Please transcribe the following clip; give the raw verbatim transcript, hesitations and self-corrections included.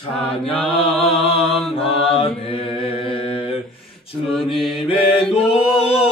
찬양하네. 주님의.